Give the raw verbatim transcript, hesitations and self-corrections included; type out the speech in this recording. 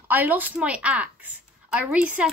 I lost my axe. I reset.